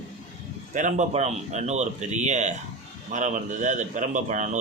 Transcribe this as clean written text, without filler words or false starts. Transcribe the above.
பெரம்ப பழம்னு ஒரு பெரிய மரம் இருந்தது. அது பெரம்ப பழம்னு.